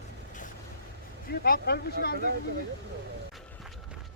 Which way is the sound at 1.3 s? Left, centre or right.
Left.